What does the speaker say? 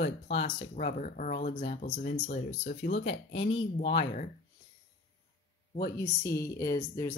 Wood, plastic, rubber are all examples of insulators. So if you look at any wire, what you see is there's